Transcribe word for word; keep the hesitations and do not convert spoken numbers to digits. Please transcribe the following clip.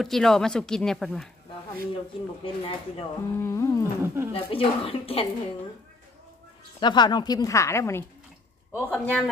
จิโร่มาสู่กินเนี่ยเพิ่นว่า เราทำมีเรากินบุเป็นนะจิโร่ อืม เราไปอยู่ขอนแก่นถึง แล้วพอน้องพิมพ์ถ่าได้บ่นี่ โอ้คำยาม.